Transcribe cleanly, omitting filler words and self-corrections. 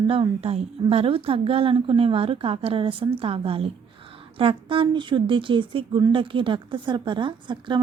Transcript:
ఉంటాయి. బరువు తగ్గాలనుకునే వారు కాకర రసం తాగాలి. రక్తాన్ని శుద్ధి చేసి గుండెకి రక్త సరఫరా సక్రమంగా.